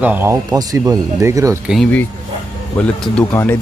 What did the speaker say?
How possible, देख रहे हो कहीं भी बोले तो दुकानें।